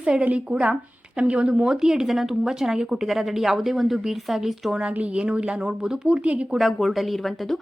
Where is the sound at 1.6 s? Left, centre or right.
Centre.